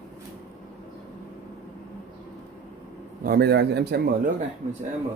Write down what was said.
Rồi bây giờ em sẽ mở nước này, mình sẽ mở.